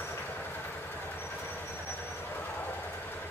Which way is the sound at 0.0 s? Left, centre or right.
Left.